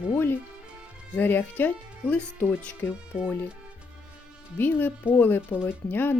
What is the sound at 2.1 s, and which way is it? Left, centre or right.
Speech, left.